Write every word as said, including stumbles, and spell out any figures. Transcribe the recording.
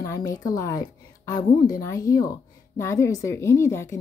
And I make alive. I wound and I heal. Neither is there any that can